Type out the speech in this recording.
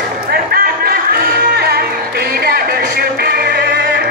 Bertanah ikan tidak bersyukur.